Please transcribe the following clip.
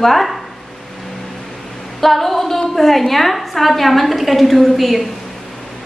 Watt. Lalu untuk bahannya sangat nyaman ketika diduduki.